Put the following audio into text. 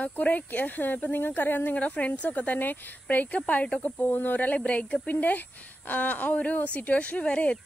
കുറേ ഇപ്പം നിങ്ങൾക്കറിയാം, നിങ്ങളുടെ ഫ്രണ്ട്സൊക്കെ തന്നെ ബ്രേക്കപ്പ് ആയിട്ടൊക്കെ പോകുന്നവർ, അല്ലെങ്കിൽ ബ്രേക്കപ്പിന്റെ ആ ഒരു സിറ്റുവേഷനിൽ വരെ.